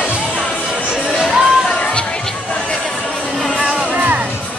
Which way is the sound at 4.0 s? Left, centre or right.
Right.